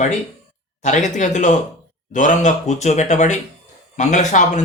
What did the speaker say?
తరగతి గదిలో దూరంగా కూర్చోబెట్టబడి మంగళ షాపు.